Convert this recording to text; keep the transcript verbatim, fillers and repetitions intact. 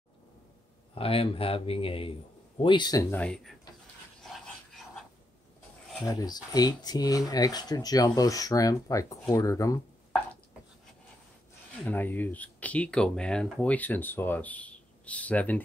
I am having a hoisin night. That is eighteen extra jumbo shrimp. I quartered them. And I use Kikkoman hoisin sauce, seventy.